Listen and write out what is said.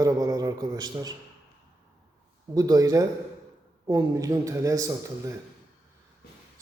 Merhabalar arkadaşlar. Bu daire 10 milyon TL satıldı.